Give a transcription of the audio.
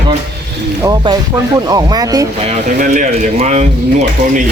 ก่อน โอ้ ไปคนพุ่นออกมาติ ไปเอาทางนั้นแล้ว เดี๋ยวมานวดพวกนี้